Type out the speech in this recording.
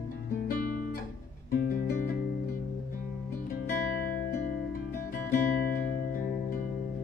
(no speech)